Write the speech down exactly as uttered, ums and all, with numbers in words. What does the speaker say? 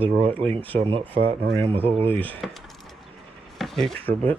The right length, so I'm not farting around with all these extra bits.